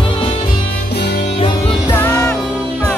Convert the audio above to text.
Yang ku tahu.